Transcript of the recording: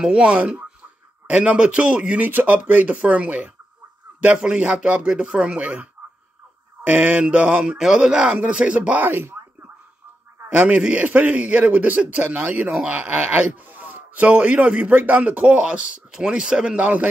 One. And number two, you need to upgrade the firmware. Definitely have to upgrade the firmware. And other than that, I'm going to say it's a buy. I mean, especially if you get it with this antenna, you know, so, you know, if you break down the cost, $27.